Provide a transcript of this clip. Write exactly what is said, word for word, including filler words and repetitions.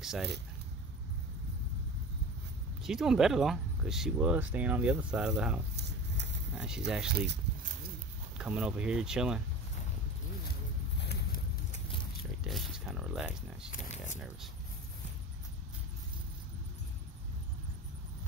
Excited. She's doing better though, 'cause she was staying on the other side of the house. Now she's actually coming over here chilling. She's right there. She's kinda relaxed now. She kinda got nervous.